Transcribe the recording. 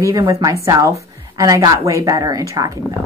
Even with myself, and I got way better in tracking those.